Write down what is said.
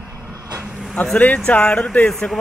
അഫ്സൽ, ഈ ചായയുടെ ഒരു ടേസ്റ്റ് ഒക്കെ.